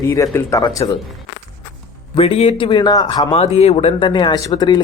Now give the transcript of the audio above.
ശരീരത്തിൽ തറച്ചത്. വെടിയേറ്റ് വീണ ഹമാദിയെ ഉടൻ തന്നെ ആശുപത്രിയിൽ